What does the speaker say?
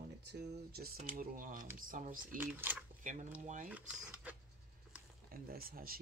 Wanted to just some little Summer's Eve feminine wipes, and that's how she.